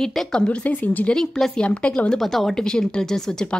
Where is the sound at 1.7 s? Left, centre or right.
Left.